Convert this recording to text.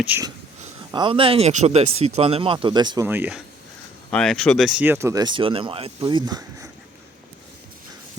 А вдень, якщо десь світла нема, то десь воно є. А якщо десь є, то десь його немає, відповідно.